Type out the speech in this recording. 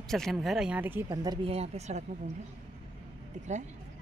चलते हैं हम घर। यहाँ देखिए बंदर भी है, यहाँ पे सड़क में घूम रहा दिख रहा है।